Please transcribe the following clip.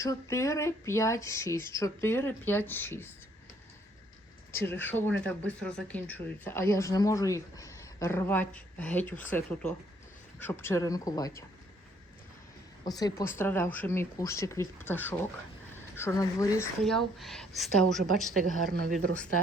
4, 5, 6, 4, 5, 6. Через що вони так швидко закінчуються? А я ж не можу їх рвати геть усе тут, щоб черенкувати. Оцей пострадавший мій кущик від пташок, що на дворі стояв, став уже, бачите, як гарно відростає.